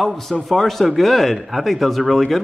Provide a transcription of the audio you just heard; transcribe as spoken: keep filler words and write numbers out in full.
Oh, so far so good. I think those are really good.